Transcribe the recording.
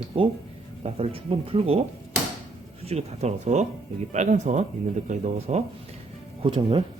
꼭 나사를 충분히 풀고 수직으로 다 털어서 여기 빨간 선 있는 데까지 넣어서 고정을.